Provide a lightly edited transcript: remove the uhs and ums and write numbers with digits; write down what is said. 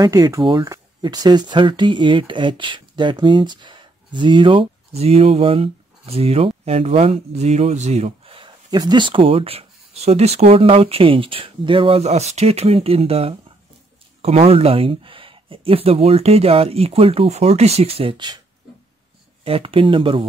0.8 volt, it says 38H, that means 0 0 1 0 and 1 0 0. If this code, so this code now changed. There was a statement in the command line, if the voltage are equal to 46H at pin number